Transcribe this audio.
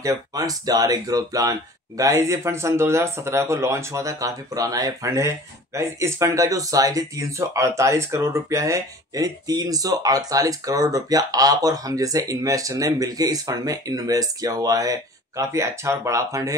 Funds direct growth plan. Guys ये fund सन 2017 को launch हुआ था, काफी पुराना ये फंड है। गाइस इस फंड का जो साइज है 348 करोड़ रुपया है, यानी 348 करोड़ रुपया आप और हम जैसे इन्वेस्टर ने मिलकर इस फंड में इन्वेस्ट किया हुआ है। काफी अच्छा और बड़ा फंड है।